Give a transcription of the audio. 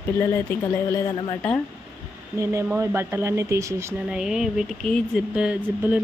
పిల్లలు అయితే ఇంకా లేవలేదన్నమాట. నేనేమో ఈ బట్టలన్నీ తీసేసినాయి. వీటికి జిబ్బులు.